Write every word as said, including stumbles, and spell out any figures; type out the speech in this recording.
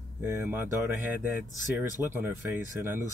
And my daughter had that serious look on her face, and I knew